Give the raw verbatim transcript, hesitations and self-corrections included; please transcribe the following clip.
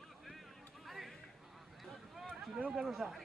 Chileno que no sa.